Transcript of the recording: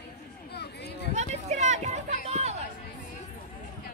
Vamos, Scrub, essa bola!